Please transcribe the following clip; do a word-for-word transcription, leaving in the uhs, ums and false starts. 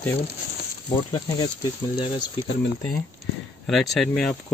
Table boat रखने का space मिल जाएगा, स्पीकर मिलते हैं। राइट साइड में आपको।